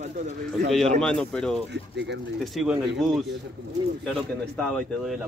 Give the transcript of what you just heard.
Ok, hermano, pero te sigo en el bus. Claro que no estaba y te doy el